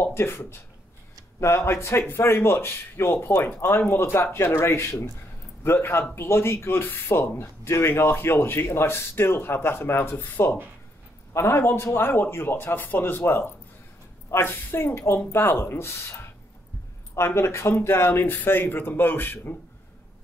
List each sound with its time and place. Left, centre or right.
0.0 s speech: left